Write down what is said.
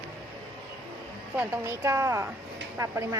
ส่วนตรงนี้ก็ ปรับปริมาณ